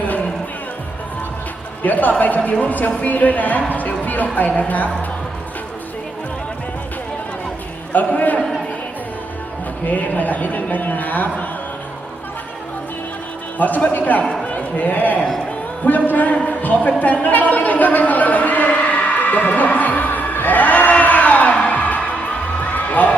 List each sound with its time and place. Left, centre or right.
1.8 s speech: left
7.9 s speech: left
9.8 s speech: left
13.6 s a man's voice: left
15.8 s a sound: left
21.7 s music: left
22.6 s heart sounds: left